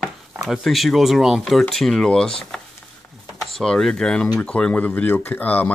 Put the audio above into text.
I think she goes around 13 lures. Sorry again, I'm recording with a video, my